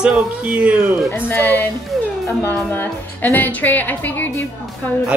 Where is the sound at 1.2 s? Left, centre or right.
Left.